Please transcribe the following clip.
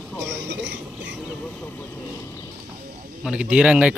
మనకి తీరంగా.